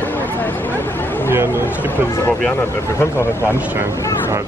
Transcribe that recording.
Ja, ne, es gibt ja diese Bobbejaanland-App. Wir können es auch erstmal anstellen.